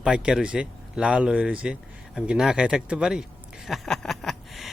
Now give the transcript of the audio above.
পাইকা রয়েছে, লাল হয়ে রয়েছে। আমি কি না খাই থাকতে পারি?